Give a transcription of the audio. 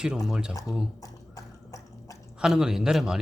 뭘 자꾸 하는 건 옛날에 많이.